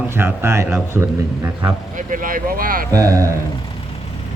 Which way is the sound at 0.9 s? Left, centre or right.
Right.